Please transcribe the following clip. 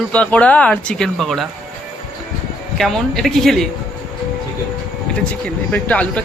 পাকোড়া আর chicken pakora কেমন? এটা কি খেলি? চিকেন। এটা চিকেন। এবার একটু আলুটা।